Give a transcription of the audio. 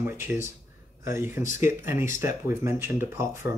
Which is you can skip any step we've mentioned apart from